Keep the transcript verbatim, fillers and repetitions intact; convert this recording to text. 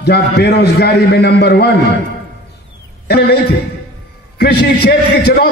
जहां बेरोजगारी में नंबर वन नहीं थी, कृषि क्षेत्र की चुनौती।